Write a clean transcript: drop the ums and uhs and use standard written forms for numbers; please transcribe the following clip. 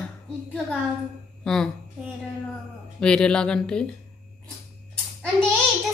ఇట్లా కాదు, వేరేలాగా. వేరేలాగంటే? అంటే.